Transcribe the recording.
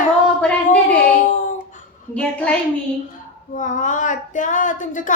हो, ब्रँडेड आहे, घेतलाय मी. वा आत्या, तुमच्या.